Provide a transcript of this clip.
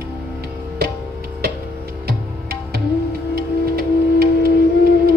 (no speech)